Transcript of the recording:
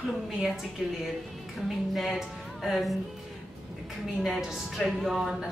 Clwmu at ei gilydd, cymuned y straeon.